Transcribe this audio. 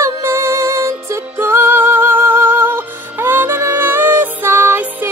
Meant to go, and unless I see.